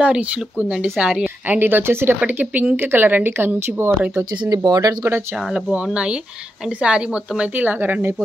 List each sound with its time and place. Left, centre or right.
0.0 s speech: centre
1.5 s speech: right
4.5 s speech: right
5.5 s speech: centre